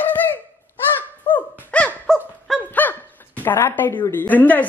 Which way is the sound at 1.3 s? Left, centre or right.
Centre.